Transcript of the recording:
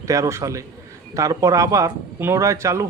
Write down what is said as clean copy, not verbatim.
সালে। তারপর আবার পুনরায় চালু।